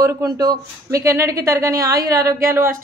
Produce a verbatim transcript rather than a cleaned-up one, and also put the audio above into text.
కోరుకుంటూ మీకు ఎన్నటికీ తరగని ఆయురారోగ్యాలు.